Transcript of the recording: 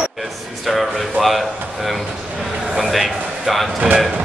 We started out really flat, and then when they got into it,